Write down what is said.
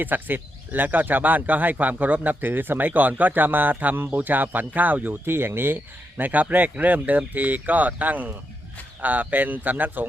ศักดิ์สิทธิ์แล้วก็ชาวบ้านก็ให้ความเคารพนับถือ สมัยก่อนก็จะมาทำบูชาฝันข้าวอยู่ที่อย่างนี้นะครับ แรกเริ่มเดิมทีก็ตั้ง เป็นสำนักสงฆ์